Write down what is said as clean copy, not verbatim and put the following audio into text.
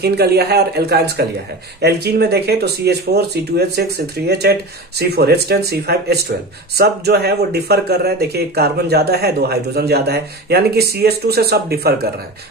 का लिया है और एल्काइंस का लिया है। एल्कीन में देखें तो CH4, C2H6, C3H8, C4H10, C5H12 सब जो है वो डिफर कर रहा है। देखिए एक कार्बन ज्यादा है, दो हाइड्रोजन ज्यादा है, यानी कि CH2 से सब डिफर कर रहा है।